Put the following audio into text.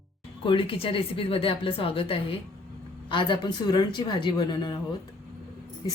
कोळी kitchen रेसिपीजमध्ये आपलं स्वागत आहे. आज आपण सुरणची भाजी बनवणार आहोत. ही.